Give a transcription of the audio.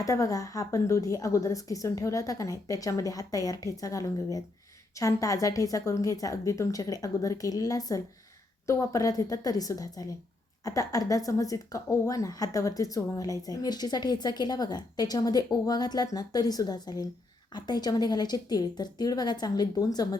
आता बघा, हा आपण दुधी अगोदरच किसून ठेवला होता का नाही, त्याच्यामध्ये हा तयार ठेचा घालून घेऊयात. छान ताजा ठेचा करून घ्यायचा. अगदी तुमच्याकडे अगोदर केलेला असेल तो वापरला तिथं तरीसुद्धा चालेल. आता अर्धा चमच इतका ओवा ना हातावरती चोळून घालायचा आहे. मिरचीचा ठेचा केला बघा, त्याच्यामध्ये ओवा घातलात ना तरीसुद्धा चालेल. आता ह्याच्यामध्ये घालायचे तीळ. तर तीळ बघा चांगले 2 चमच.